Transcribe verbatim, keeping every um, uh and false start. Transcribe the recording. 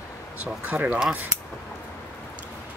So I'll cut it off.